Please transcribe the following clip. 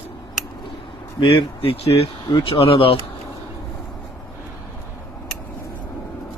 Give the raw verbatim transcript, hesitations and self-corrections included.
bir, iki, üç ana dal.